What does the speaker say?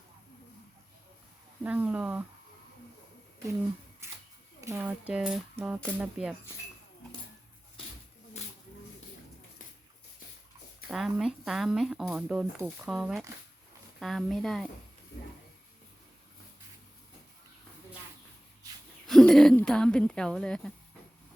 นั่งรอ กิน รอเจอ รอเป็นระเบียบ ตามไหม ตามไหมอ๋อ โดนผูกคอไว้ ตามไม่ได้ เดินตามเป็นแถวเลย